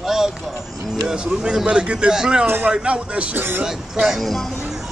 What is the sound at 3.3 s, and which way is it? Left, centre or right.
Speech, right.